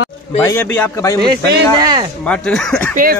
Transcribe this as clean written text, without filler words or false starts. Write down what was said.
भाई अभी आपका भाई बनेगा।